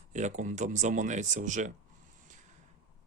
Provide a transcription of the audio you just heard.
Як вам там заманеться вже.